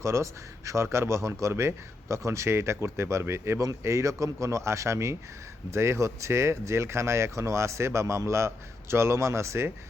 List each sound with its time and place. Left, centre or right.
0.0 s a man's voice: right